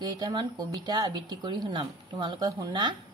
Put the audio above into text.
কেইটামান কবিতা আবৃত্তি কৰি শুনাম, তোমালোকে শুনা।